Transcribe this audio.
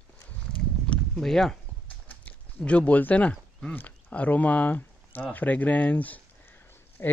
भैया जो बोलते ना, अरोमा, फ्रेग्रेंस।